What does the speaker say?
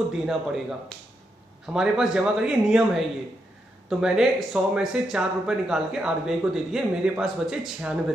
देना पड़ेगा, हमारे पास जमा करिए, नियम है ये। तो मैंने 100 में से 4 रुपये निकाल के आरबीआई को दे दिए, मेरे पास बचे 96।